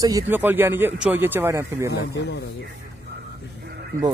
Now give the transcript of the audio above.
Yetmay qolganiga 3 oygacha variant qilib beriladi. Bo'laveradi.